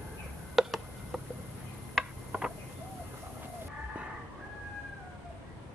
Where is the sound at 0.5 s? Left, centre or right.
Centre.